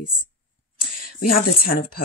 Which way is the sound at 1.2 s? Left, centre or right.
Left.